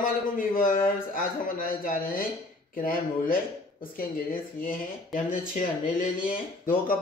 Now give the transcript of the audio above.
अस्सलाम व्यूअर्स, आज हम बनाने जा रहे हैं क्रीम रोले। उसके इंग्रेडिएंट्स ये हैं कि हमने 6 अंडे ले लिए हैं, 2 कप।